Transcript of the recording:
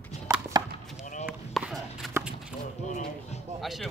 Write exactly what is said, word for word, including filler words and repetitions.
One oh. One oh. I should.